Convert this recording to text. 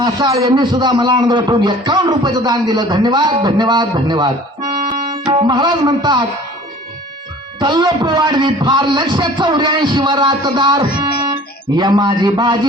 मासाळ यांनी सुद्धा मला आनंद वाटून 51 रुपयाचं दान दिलं. धन्यवाद, धन्यवाद, धन्यवाद. महाराज म्हणतात, तल्लप वाढवी फार लक्ष 84 वरातदार या माझी बाजी.